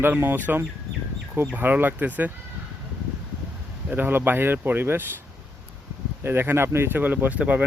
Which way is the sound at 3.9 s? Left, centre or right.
Right.